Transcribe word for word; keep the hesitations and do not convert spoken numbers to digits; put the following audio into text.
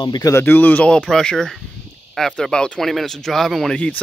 Um, because I do lose oil pressure after about twenty minutes of driving when it heats